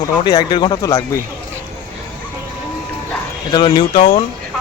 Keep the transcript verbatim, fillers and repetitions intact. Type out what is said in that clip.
মোটামুটি এক দেড় ঘন্টা তো লাগবেই। এটা হলো নিউ টাউন।